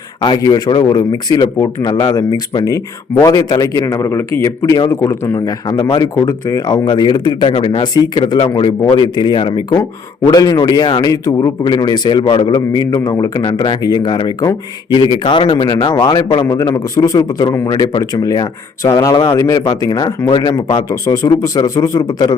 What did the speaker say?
ஆகியவற்றோட ஒரு மிக்சியில் போட்டு நல்லா அதை மிக்ஸ் பண்ணி போதை தலைக்கீற நபர்களுக்கு எப்படியாவது கொடுத்துடணுங்க. அந்த மாதிரி கொடுத்து அவங்க அதை எடுத்துக்கிட்டாங்க அப்படின்னா சீக்கிரத்தில் அவங்களுடைய போதை தெரிய ஆரம்பிக்கும். உடலினுடைய அனைத்து உறுப்புகளினுடைய செயல்பாடுகளும் மீண்டும் அவங்களுக்கு நன்றாக இயங்க ஆரம்பிக்கும். இதுக்கு காரணம் என்னென்னா, வாழைப்பழம் வந்து நமக்கு சுறுசுறுப்பு தரணும்னு முன்னாடியே படித்தோம் இல்லையா? ஸோ அதனால தான் அதேமாதிரி பார்த்தீங்கன்னா முன்னாடி நம்ம பார்த்தோம். ஸோ சுறுசுறுப்பு தர்றது.